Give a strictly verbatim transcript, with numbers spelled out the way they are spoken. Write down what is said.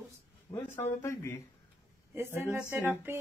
Where is our baby? It's in the therapy.